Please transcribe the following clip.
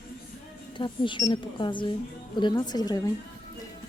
Так, нічого не показує. 11 гривень.